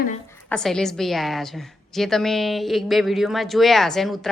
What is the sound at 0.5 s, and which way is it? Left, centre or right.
A woman's voice, centre.